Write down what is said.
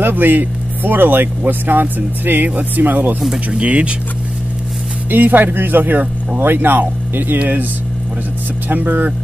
Lovely Florida-like Wisconsin. Today, let's see my little temperature gauge. 85 degrees out here right now. It is, what is it, September